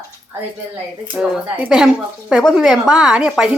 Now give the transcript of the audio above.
อะไรเป็นอะไร เออพี่แบมแปลว่าพี่แบมบ้าเนี่ยไปที่